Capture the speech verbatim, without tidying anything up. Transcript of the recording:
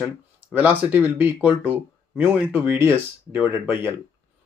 Velocity will be equal to mu into V D S divided by L.